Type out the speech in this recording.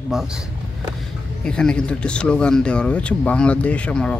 বাস। এখানে কিন্তু একটি স্লোগান দেওয়া রয়েছে, বাংলাদেশ আমার।